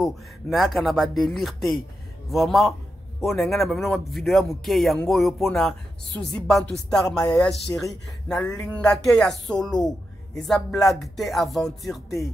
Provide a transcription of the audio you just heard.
Nayaka na badélire te vraiment. Oyo na ngai na bamino video ya moke yango oyo mpona Suzi Bantu Star, mayaya chéri, nalingake ya solo, eza blague te, aventure te.